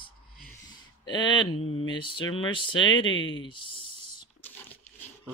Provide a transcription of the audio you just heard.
And Mr. Mercedes.